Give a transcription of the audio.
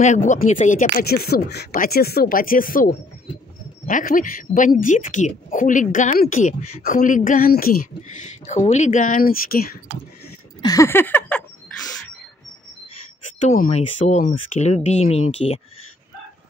Моя гопница, я тебя потесу, потесу, потесу. Ах вы бандитки, хулиганки, хулиганки, хулиганочки. Что, мои солнышки, любименькие.